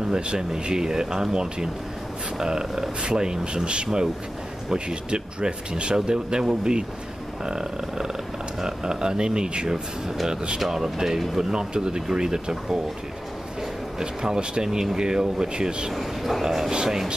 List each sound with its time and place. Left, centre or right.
0.1 s speech: right
10.6 s speech: centre
11.5 s speech: right
13.9 s speech: right
15.9 s a man's voice: centre
16.4 s speech: centre